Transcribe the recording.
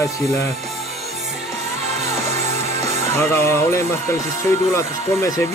Aga olemas tal siis sõiduulatus 300.